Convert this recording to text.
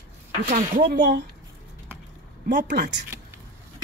You can grow more plant.